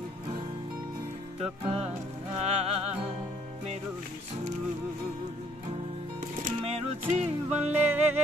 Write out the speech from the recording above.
तपाईँ मेरो येशू, मेरो जीवनले।